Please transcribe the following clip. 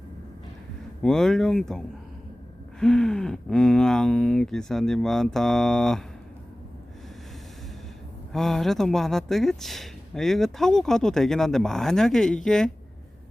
월영동. 응앙 기사님 많다. 아, 그래도 뭐 하나 뜨겠지. 이거 타고 가도 되긴 한데, 만약에 이게